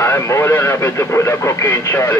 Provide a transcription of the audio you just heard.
I'm more than happy to put the Cocaine Charlie.